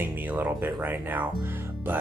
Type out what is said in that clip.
Me a little bit right now, but.